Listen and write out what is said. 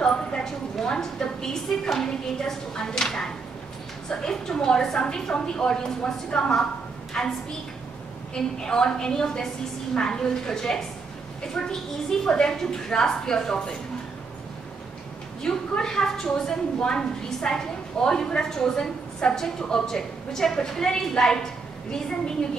Topic that you want the basic communicators to understand. So if tomorrow somebody from the audience wants to come up and speak on any of their CC manual projects, it would be easy for them to grasp your topic. You could have chosen one recycling, or you could have chosen subject to object, which I particularly liked, reason being you